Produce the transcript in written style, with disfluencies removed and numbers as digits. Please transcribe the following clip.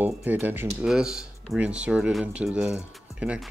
Pay attention to this, reinsert it into the connector.